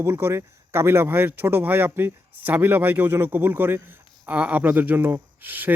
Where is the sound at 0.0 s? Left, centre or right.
Right.